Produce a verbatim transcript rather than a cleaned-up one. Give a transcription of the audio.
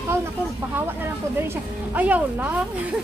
Ikaw na ko, pahawa na lang ko diri siya. Ayaw lang.